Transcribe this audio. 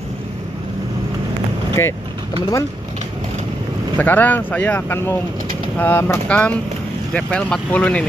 Oke, teman-teman. Sekarang saya akan mau merekam JPL 40 ini.